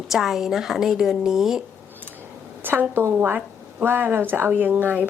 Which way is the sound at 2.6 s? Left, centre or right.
Right.